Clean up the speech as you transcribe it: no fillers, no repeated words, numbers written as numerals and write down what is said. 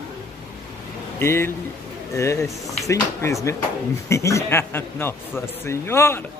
Ele é simplesmente minha Nossa Senhora!